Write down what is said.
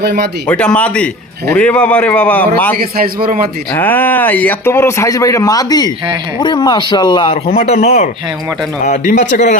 ভাই মাদি। ওইটা মাদি। ওরে বাবা রে বাবা, মাদি। সাইজ বড় মাদির। হ্যাঁ, এত বড় সাইজ ভাই, এটা মাদি। হ্যাঁ। ওরে মাশাআল্লাহ। আর হোমাটা নর। হ্যাঁ, হোমাটা নর। ডিম বাচ্চা করা।